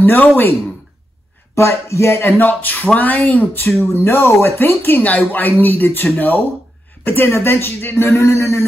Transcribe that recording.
Knowing, but yet, and not trying to know, thinking I needed to know, but then eventually, no.